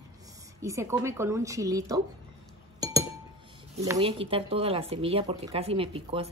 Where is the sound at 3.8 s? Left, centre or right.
Centre.